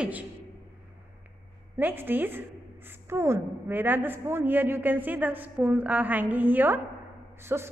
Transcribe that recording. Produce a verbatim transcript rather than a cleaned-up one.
Next is spoon. Where are the spoon? Here you can see the spoons are hanging here. So